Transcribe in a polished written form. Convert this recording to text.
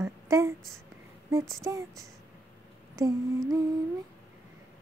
Dance. Let's dance.